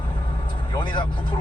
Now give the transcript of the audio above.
연이자 9%.